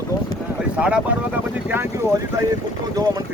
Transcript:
પછી 12:30 વાગ્યા પછી ક્યાં ગયો, હજી તો એ કૂતરો જોવા મળતી.